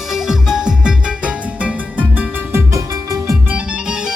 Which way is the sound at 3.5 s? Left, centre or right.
Right.